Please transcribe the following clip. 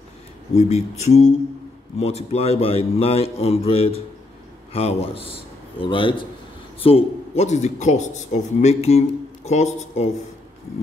Will be 2 multiplied by 900 hours. All right. So what is the cost of making? Cost of